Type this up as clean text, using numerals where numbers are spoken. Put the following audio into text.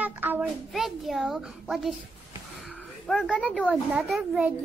Our video. What is we're gonna do another video.